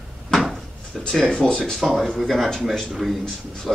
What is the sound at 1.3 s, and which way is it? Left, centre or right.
Speech, centre.